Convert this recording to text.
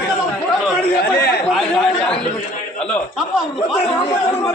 Hello.